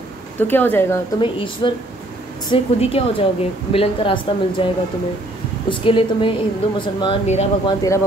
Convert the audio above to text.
तो क्या हो जाएगा, तुम्हें ईश्वर से खुद ही क्या हो जाओगे, मिलन का रास्ता मिल जाएगा तुम्हें। उसके लिए तुम्हें हिंदू मुसलमान, मेरा भगवान तेरा भगवान।